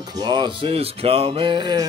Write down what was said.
Claus is coming.